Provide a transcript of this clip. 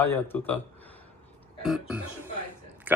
Тут. Короче, пошукайте.